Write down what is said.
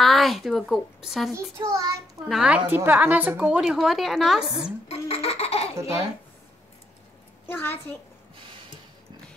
Ej, det var god. Så er det. De to er ikke. Nej, de børn er så gode, de er hurtigere end os. Det er dig. Nu har jeg tænkt.